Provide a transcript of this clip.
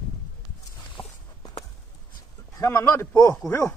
Chama nó de porco, viu?